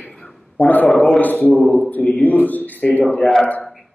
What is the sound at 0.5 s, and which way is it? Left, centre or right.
Speech, left.